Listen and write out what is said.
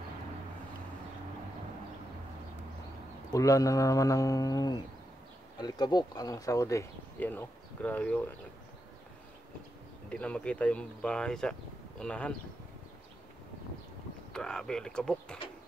Ulan na naman ng alikabok ang Saudi. Yan oh, grabe oh. Hindi na makita yung bahay sa unahan. Grabe alikabok.